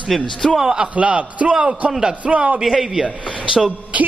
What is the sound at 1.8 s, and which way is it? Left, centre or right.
Speech, right.